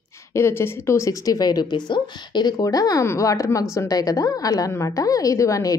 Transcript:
ఇది వచ్చేసి 265 రూపీస్. ఇది కూడా వాటర్ మగ్స్ ఉంటాయి కదా అలా అనమాట. ఇది 180.